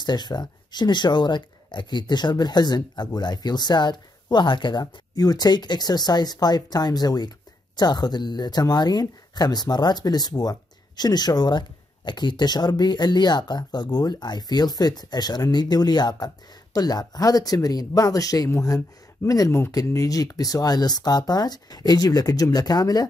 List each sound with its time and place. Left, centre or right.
0.0 s speech: left